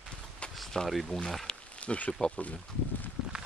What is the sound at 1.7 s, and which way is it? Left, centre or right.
Speech, left.